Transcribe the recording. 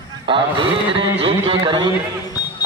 और धीरे धीरे जीत के करीब।